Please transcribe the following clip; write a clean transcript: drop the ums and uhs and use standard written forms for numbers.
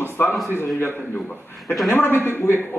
Stvarno svi zaživljati ljubav. Dakle, ne mora biti uvijek.